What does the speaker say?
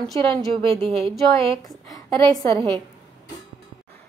चिरंजीव बेदी है, जो एक रेसर है।